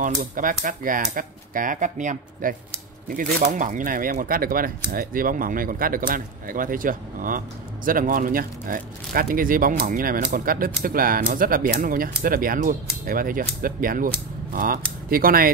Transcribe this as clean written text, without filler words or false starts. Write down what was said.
Ngon luôn. Các bác cắt gà, cắt cá, cắt nem. Đây, những cái giấy bóng mỏng như này mà em còn cắt được các bác này. Đấy, giấy bóng mỏng này còn cắt được các bác này. Đấy, các bác thấy chưa? Đó, rất là ngon luôn nhá. Đấy, cắt những cái giấy bóng mỏng như này mà nó còn cắt đứt, tức là nó rất là bén luôn các nhá, rất là bén luôn. Đấy, các bác thấy chưa? Rất bén luôn. Đó. Thì con này.